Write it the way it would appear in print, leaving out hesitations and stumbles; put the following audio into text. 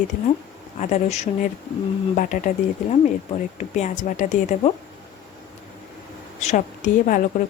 দিলাম, আদা রসুনের বাটাটা দিয়ে দিলাম। এরপর একটু পেঁয়াজ বাটা দিয়ে দেব। সব দিয়ে ভালো করে।